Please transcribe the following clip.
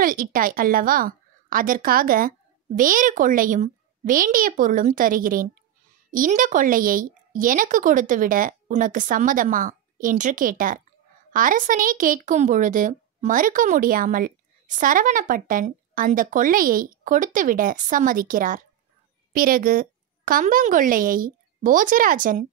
இட்டாய் அல்லவா? அதற்காக வேறு கொள்ளையும் வேண்டிய பொருளும் தருகிறேன். இந்த கொள்ளையை எனக்கு கொடுத்துவிட உனக்கு சம்மதமா என்று கேட்டார். அரசனே கேட்கும் பொழுது மறுக்க முடியாமல் சரவணப்பட்டன் அந்த கொள்ளையை கொடுத்துவிட சம்மதிக்கிறார். பிறகு கம்பங்கொள்ளையை போஜராஜன்